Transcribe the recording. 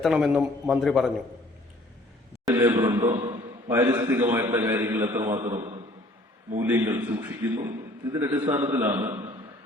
എത്തണമെന്നും മന്ത്രി പറഞ്ഞു. ലേബറുണ്ടോ, പാരിസ്ഥിതികമായിട്ടുള്ള കാര്യങ്ങൾ എത്രമാത്രം മൂല്യങ്ങൾ സൂക്ഷിക്കുന്നു, ഇതിന്റെ അടിസ്ഥാനത്തിലാണ്.